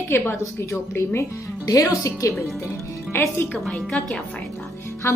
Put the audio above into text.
के बाद उसकी झोपड़ी में ढेरों सिक्के मिलते हैं। ऐसी कमाई का क्या फायदा। हम।